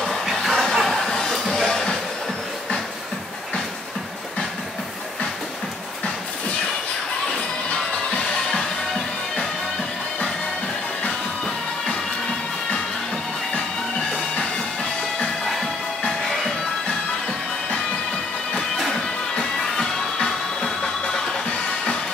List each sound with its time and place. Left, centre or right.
0.3 s music: centre
19.3 s music: left